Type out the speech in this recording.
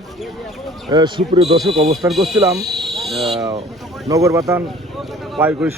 সুপ্রিয় দর্শক, অবস্থান করছিলাম নগরবাথান পাইকারি।